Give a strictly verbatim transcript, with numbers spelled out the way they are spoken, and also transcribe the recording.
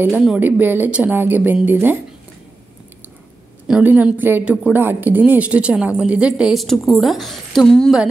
ಇಲ್ಲ. ನೋಡಿ, ಬೇಳೆ ಚೆನ್ನಾಗಿ ಬೆಂದಿದೆ. ನೋಡಿ, ನಾನು ಪ್ಲೇಟು ಕೂಡ ಹಾಕಿದ್ದೀನಿ, ಎಷ್ಟು ಚೆನ್ನಾಗಿ ಬಂದಿದೆ. ಟೇಸ್ಟು ಕೂಡ ತುಂಬಾ.